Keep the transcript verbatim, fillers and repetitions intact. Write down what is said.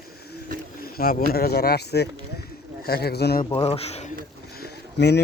মা বোনেরা যারা আসছে, এক একজনের বয়স মিনিমাম।